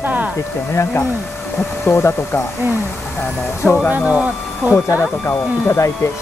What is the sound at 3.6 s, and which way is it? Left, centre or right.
Speech, centre.